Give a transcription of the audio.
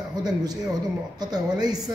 هدن جزئية وهدن مؤقتة وليس.